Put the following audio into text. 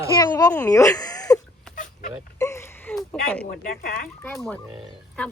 แฮงวงนี้ เบิด ได้หมดนะคะ ได้หมด เออ ทำ